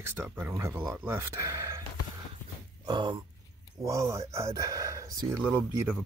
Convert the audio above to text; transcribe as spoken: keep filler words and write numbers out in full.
Next up, I don't have a lot left. Um, while I add, see a little bit of a